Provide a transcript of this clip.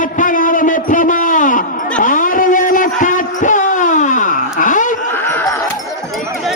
కట్ట కాదు మిత్రమా, 6000 కట్ట.